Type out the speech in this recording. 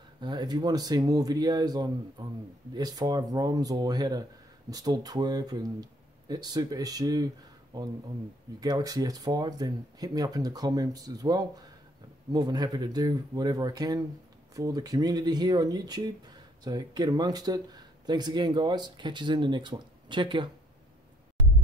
If you want to see more videos on S5 ROMs or how to install TWRP and SuperSU on your Galaxy S5, then hit me up in the comments as well. I'm more than happy to do whatever I can for the community here on YouTube. So get amongst it. Thanks again, guys. Catch us in the next one. Check ya.